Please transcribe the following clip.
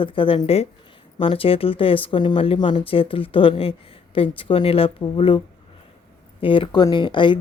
కదండి. మన చేతులతో వేసుకొని మళ్ళీ మన చేతులతోనే పెంచుకొని ఇలా పువ్వులు ఏరుకొని.